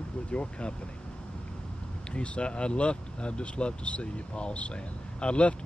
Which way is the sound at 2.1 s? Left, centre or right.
Left.